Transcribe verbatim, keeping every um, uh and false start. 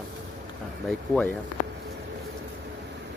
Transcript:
ใบกล้วยครับ